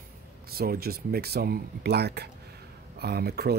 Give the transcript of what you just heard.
So just mix some black acrylic.